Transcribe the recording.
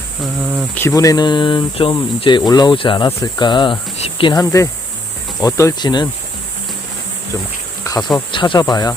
기분에는 좀 이제 올라오지 않았을까 싶긴 한데 어떨지는 좀 가서 찾아봐야.